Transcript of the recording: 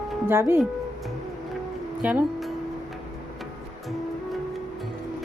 যাবি? কেন?